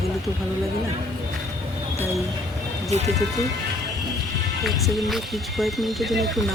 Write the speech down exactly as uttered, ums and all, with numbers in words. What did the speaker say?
গেলে তো ভালো লাগে না। তাই যেতে যেতে এক সেকেন্ডে কিছু কয়েক মিনিটের জন্য একটু।